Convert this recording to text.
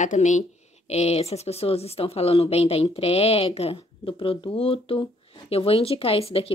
Também, se as pessoas estão falando bem da entrega, do produto. Eu vou indicar esse daqui.